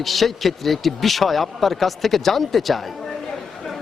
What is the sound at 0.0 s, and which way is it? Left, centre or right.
A man's voice, centre.